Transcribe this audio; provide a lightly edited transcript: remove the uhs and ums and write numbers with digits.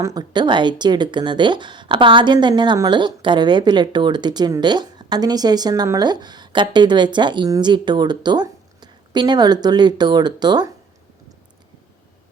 ഇട്ട് വഴറ്റിയെടുക്കുന്നത്. അപ്പോൾ ആദ്യം തന്നെ നമ്മൾ കറിവേപ്പില ഇട്ട് കൊടുത്തിട്ടുണ്ട്. അതിനുശേഷം നമ്മൾ കട്ട് ചെയ്ത് വെച്ച ഇഞ്ചി ഇട്ട് കൊടുത്തു. പിന്നെ വെളുത്തുള്ളി ഇട്ട് കൊടുത്തു.